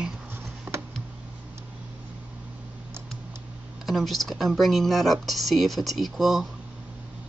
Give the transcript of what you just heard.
And I'm bringing that up to see if it's equal.